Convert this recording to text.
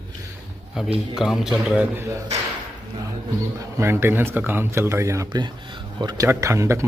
अभी काम चल रहा है, मेंटेनेंस का काम चल रहा है यहाँ पे। और क्या ठंडक।